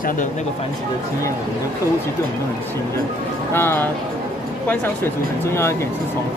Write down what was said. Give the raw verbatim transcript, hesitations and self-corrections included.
虾的那个繁殖的经验，我们的客户其实对我们都很信任。那观赏水族很重要一点是从。